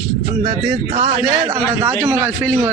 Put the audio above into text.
அதே அந்த தாஜ்மஹால் ஃபீலிங்.